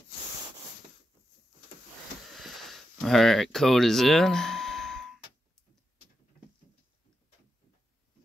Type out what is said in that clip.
Alright, code is in.